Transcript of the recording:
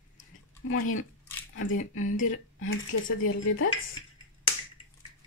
المهم غادي ندير هاد ثلاثة ديال البيضات.